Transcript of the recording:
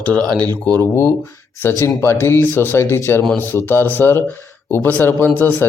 Anil Korbu, Sachin Patil, society chairman Sutar sir, उपसरपंच.